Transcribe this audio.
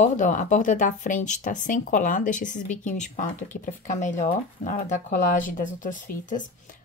Ó, a borda da frente tá sem colar, deixa esses biquinhos de pato aqui pra ficar melhor na hora da colagem das outras fitas.